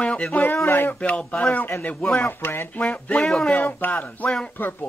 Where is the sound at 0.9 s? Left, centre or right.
Centre.